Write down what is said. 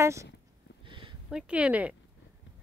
Look in it.